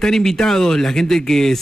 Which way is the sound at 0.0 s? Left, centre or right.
Centre.